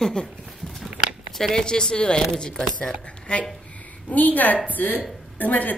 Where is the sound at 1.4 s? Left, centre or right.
Centre.